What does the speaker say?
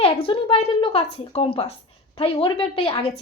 একজনই বাইরের লোক আছে, কম্পাস, তাই ওর ব্যাগটাই আগে।